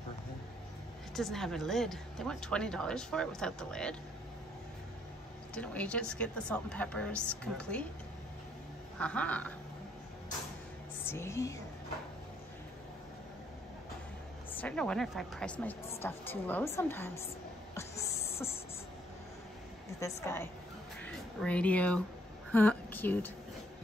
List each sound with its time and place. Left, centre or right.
1.1 s a woman's voice: centre
5.5 s a woman's voice: centre
9.0 s a woman's voice: centre
11.1 s a woman's voice: centre
14.5 s a woman's voice: centre
17.7 s a sound: centre
20.2 s a woman's voice: centre